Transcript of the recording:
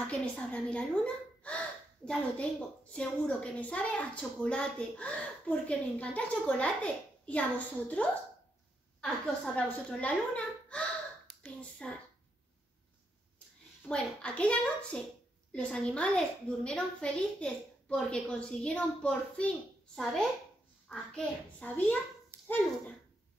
¿A qué me sabrá a mí la luna? ¡Ah! Ya lo tengo, seguro que me sabe a chocolate, ¡ah! Porque me encanta el chocolate. ¿Y a vosotros? ¿A qué os sabrá a vosotros la luna? ¡Ah! Pensad. Bueno, aquella noche los animales durmieron felices porque consiguieron por fin saber a qué sabía la luna.